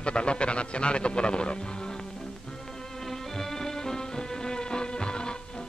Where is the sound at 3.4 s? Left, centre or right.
Centre.